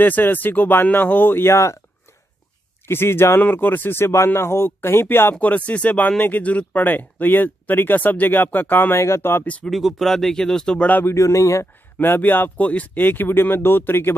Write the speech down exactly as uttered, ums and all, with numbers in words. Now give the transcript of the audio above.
जैसे रस्सी को बांधना हो या किसी जानवर को रस्सी से बांधना हो, कहीं भी आपको रस्सी से बांधने की जरूरत पड़े तो ये तरीका सब जगह आपका काम आएगा। तो आप इस वीडियो को पूरा देखिए दोस्तों, बड़ा वीडियो नहीं है। मैं अभी आपको इस एक ही वीडियो में दो तरीके।